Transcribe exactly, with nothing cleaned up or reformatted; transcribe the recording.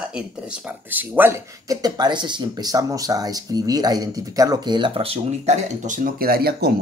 En tres partes iguales. ¿Qué te parece si empezamos a escribir, a identificar lo que es la fracción unitaria? Entonces nos quedaría como.